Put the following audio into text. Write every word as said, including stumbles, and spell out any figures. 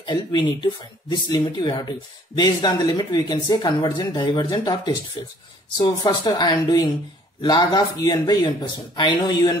L we need to find. This limit we have to, based on the limit we can say convergent, divergent or test phase. So first I am doing log of un by un plus one. I know un.